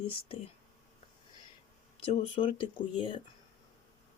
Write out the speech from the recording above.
Цього сортику є.